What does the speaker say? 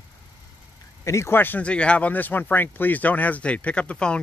Any questions that you have on this one, Frank, please don't hesitate. Pick up the phone.